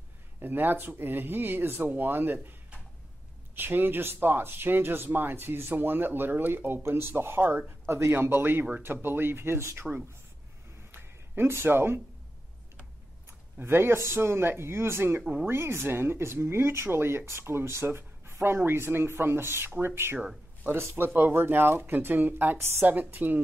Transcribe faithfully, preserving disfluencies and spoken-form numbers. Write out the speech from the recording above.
And that's and he is the one that changes thoughts, changes minds. He's the one that literally opens the heart of the unbeliever to believe his truth. And so, they assume that using reason is mutually exclusive from reasoning from the Scripture. Let us flip over now, continue Acts seventeen.